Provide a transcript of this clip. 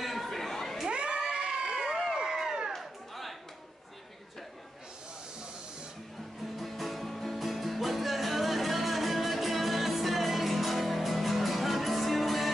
Yeah! All right, see if you can check it. What the hell, the hell, the hell can I say? I miss you.